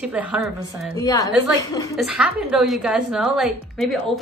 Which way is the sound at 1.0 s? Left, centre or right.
Centre.